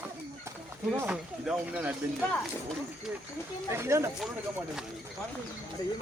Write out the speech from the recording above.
இதான் உண்மையான அட்வென்ச்சர். இதான் போன் எடுக்க மாட்டேங்குது.